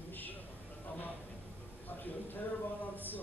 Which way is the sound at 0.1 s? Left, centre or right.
Left.